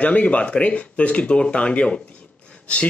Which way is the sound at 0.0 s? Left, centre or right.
Left.